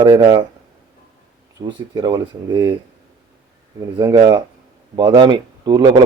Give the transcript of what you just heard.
చూసి తీరవలసిందే. ఇది నిజంగా బాదామి టూర్ లోపల.